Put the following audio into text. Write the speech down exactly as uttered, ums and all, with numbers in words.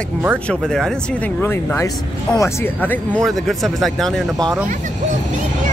Like merch over there. I didn't see anything really nice. Oh, I see it. I think more of the good stuff is like down there in the bottom. That's a cool figure.